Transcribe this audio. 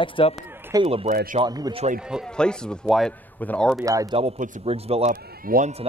Next up, Caleb Bradshaw, and he would trade places with Wyatt with an RBI double, puts the Griggsville up 1-0.